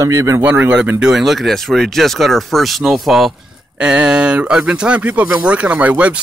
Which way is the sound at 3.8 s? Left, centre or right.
Centre.